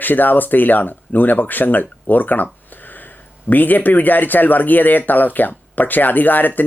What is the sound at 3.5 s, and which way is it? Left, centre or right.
Speech, left.